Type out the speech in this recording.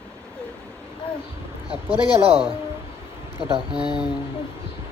আর পড়ে গেল ওটা। হ্যাঁ।